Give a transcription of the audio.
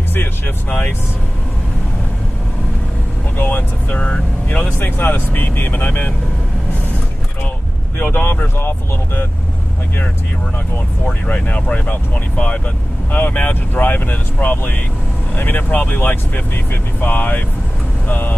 You see it shifts nice. We'll go into third. You know, this thing's not a speed demon. I mean, you know, the odometer's off a little bit. I guarantee you we're not going 40 right now, probably about 25, but I would imagine driving it is probably, I mean, it probably likes 50, 55.